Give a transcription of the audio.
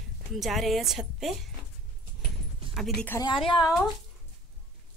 हम जा रहे हैं छत पे, अभी दिखा रहे हैं। अरे आओ।